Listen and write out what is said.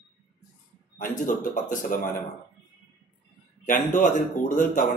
5 തൊട്ട് 10%. രണ്ടോ അതിൽ കൂടുതൽ തവണ.